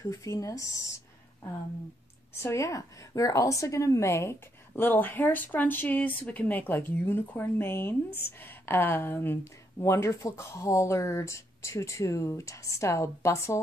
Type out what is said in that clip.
Poofiness. So yeah, we're also going to make little hair scrunchies. We can make like unicorn manes, wonderful collared tutu style bustle.